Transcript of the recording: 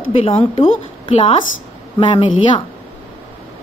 Belong to class Mammalia.